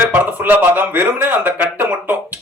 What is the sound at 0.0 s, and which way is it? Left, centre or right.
A man's voice, right.